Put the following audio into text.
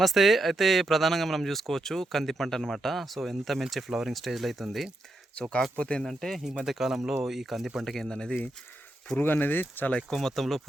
నమస్తే. అయితే ప్రధానంగా మనం చూసుకోవచ్చు కంది పంట అనమాట. సో ఎంత మంచి ఫ్లవరింగ్ స్టేజ్లో అవుతుంది. సో కాకపోతే ఏంటంటే ఈ మధ్య కాలంలో ఈ కంది పంటకి ఏందనేది పురుగు అనేది చాలా ఎక్కువ మొత్తంలో.